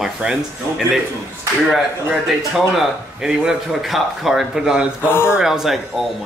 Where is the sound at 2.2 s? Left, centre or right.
Centre.